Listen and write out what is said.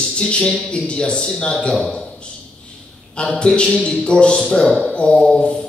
Teaching in their synagogues and preaching the gospel of